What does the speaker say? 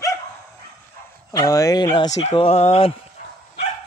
Ay, nasi kuan.